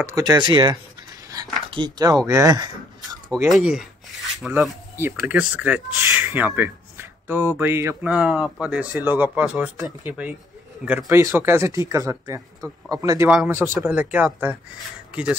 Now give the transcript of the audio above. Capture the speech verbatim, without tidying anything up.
बात कुछ ऐसी है कि क्या हो गया है, हो गया है ये, मतलब ये पड़ गया स्क्रैच यहाँ पे। तो भाई अपना अपा देसी लोग अपा सोचते हैं कि भाई घर पे इसको कैसे ठीक कर सकते हैं। तो अपने दिमाग में सबसे पहले क्या आता है कि जैसे।